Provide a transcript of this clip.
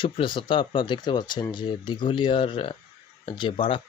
সুপ্রিয় শ্রোতা, আপনারা দেখতে পাচ্ছেন যে দিঘলিয়ার যে বারাক।